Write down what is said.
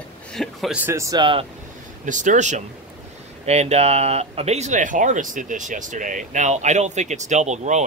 Was this nasturtium. And amazingly, I harvested this yesterday. Now, I don't think it's double growing.